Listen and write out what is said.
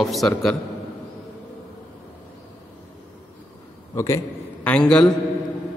Of circle. Okay, angle.